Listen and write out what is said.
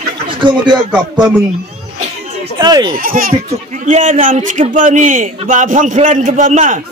Skangode gapaming. Oi. Kongpikjok. Ia namchikgipani ba·pang plan-gipa ma.